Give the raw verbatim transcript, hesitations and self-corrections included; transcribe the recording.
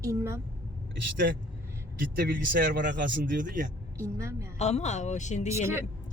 İnmem. İşte git de bilgisayar bana kalsın diyordun ya. İnmem yani. Ama o şimdi Çünkü yeni.